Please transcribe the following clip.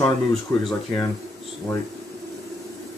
Trying to move as quick as I can. It's like.